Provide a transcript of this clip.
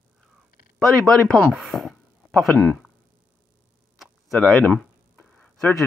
Buddy Buddy Pumph. Puffin. It's an item. Search a